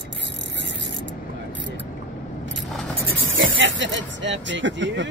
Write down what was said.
Yeah, that's epic, dude.